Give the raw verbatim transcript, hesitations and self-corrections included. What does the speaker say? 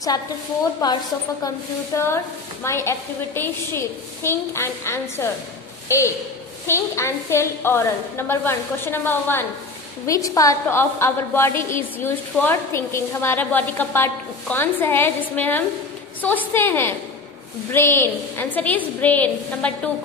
Chapter four, Parts of a Computer. My activity sheet. Think and answer. A. Think and tell oral. Number one. Question number one. Which part of our body is used for thinking? हमारा body का part कौन सा है जिसमें हम सोचते हैं? Brain. Answer is brain. Number two.